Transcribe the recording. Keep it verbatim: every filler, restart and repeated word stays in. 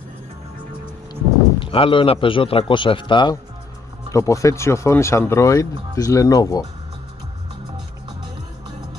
Άλλο ένα Peugeot τριακόσια επτά, τοποθέτηση οθόνης Android της Lenovo.